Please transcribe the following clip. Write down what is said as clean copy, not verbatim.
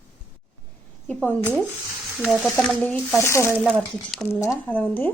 இப்போ வந்து இந்த கொத்தமல்லி பருப்பு வகையெல்லாம் வறுத்து வச்சுருக்கோம்ல, அதை வந்து.